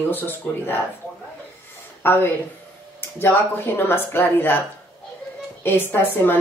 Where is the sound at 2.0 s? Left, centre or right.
Left.